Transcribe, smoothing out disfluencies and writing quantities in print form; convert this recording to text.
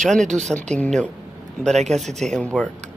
Trying to do something new, but I guess it didn't work.